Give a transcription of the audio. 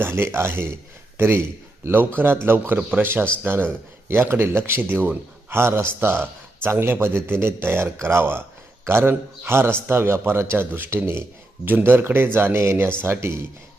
झाले आहे. तरी लवकरात लवकर प्रशासनानं याकडे लक्ष देऊन हा रस्ता चांगल्या पद्धतीने तयार करावा, कारण हा रस्ता व्यापाराच्या दृष्टीने जुन्नरकडे जाण्या येण्यासाठी.